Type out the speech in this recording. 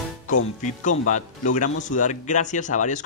Con Fit Combat logramos sudar gracias a varias